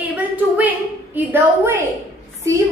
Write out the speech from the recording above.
Able to win either way. See.